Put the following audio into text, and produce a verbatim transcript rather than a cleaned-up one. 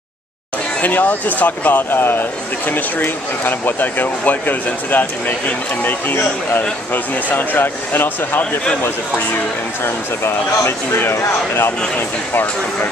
Can y'all just talk about uh, the chemistry and kind of what that go, what goes into that in making and making uh, composing the soundtrack, and also how different was it for you in terms of uh, making you know an album with Linkin Park compared